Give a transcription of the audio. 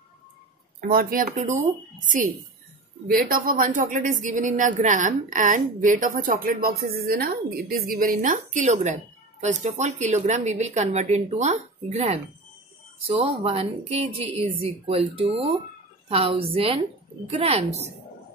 What we have to do? See, weight of a one chocolate is given in a gram and weight of a chocolate box is given in a kilogram. First of all, kilogram we will convert into a gram. So 1 kg is equal to 1000 grams.